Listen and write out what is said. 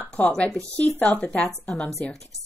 Call, right? But he felt that that's a mamzer case.